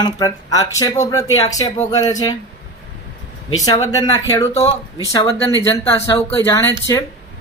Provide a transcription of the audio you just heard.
પણ આક્ષેપો પ્રતિ આક્ષેપો કરે છે. વિસાવદરના ખેડૂતો, વિસાવદરની જનતા સૌ કંઈ જાણે જ છે.